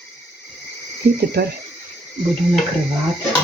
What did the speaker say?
І тепер буду накривати.